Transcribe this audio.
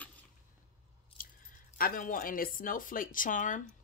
I've been wanting this snowflake charm.